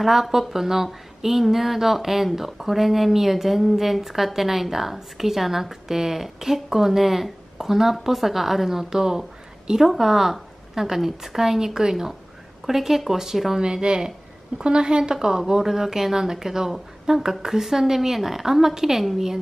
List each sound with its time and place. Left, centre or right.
0.0 s speech: centre
13.6 s a woman's voice: right
14.6 s a woman's voice: right; by 19.0 s centre